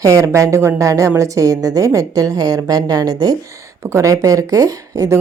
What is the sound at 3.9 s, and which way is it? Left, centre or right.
Speech, right.